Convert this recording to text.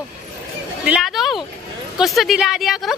दिला दो कुछ तो, दिला दिया करो।